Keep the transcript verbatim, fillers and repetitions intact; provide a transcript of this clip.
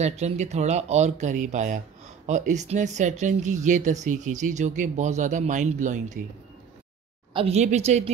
Saturn के थोड़ा और करीब आया और इसने सैटर्न की ये तस्वीर खींची जो कि बहुत ज़्यादा माइंड ब्लोइंग थी। अब ये पिक्चर इतनी।